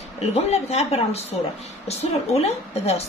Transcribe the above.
الجملة بتعبر عن الصورة. الصورة الأولى the.